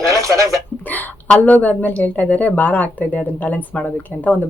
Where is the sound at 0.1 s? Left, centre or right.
Right.